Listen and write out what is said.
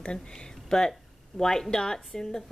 But white dots in the